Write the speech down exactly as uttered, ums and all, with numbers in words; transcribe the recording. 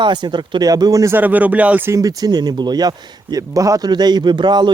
Класні трактори, аби вони зараз вироблялися, їм би ціни не було. Я, я- багато людей їх би брало.